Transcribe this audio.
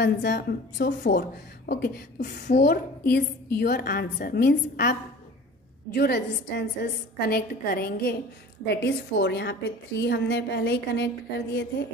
1 so 4। Okay, तो 4 is your answer. Means आप जो रेजिस्टेंसेस कनेक्ट करेंगे that is 4। यहाँ पे 3 हमने पहले ही कनेक्ट कर दिए थे।